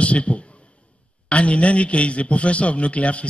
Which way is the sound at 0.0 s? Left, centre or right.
Left.